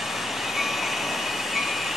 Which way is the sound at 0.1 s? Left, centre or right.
Centre.